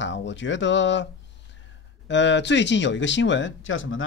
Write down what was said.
我觉得，最近有一个新闻叫什么呢？